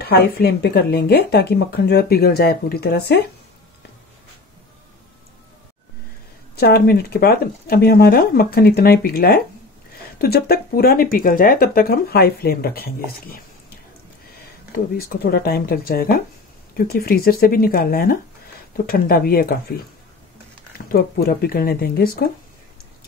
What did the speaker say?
High flame पे कर लेंगे ताकि मक्खन जो है पिघल जाए पूरी तरह से। 4 मिनट के बाद अभी हमारा मक्खन इतना ही पिघला है, तो जब तक पूरा नहीं पिघल जाए तब तक हम हाई फ्लेम रखेंगे इसकी। तो अभी इसको थोड़ा टाइम लग जाएगा क्योंकि फ्रीजर से भी निकालना है ना, तो ठंडा भी है काफ़ी। तो अब पूरा पिघलने देंगे इसको।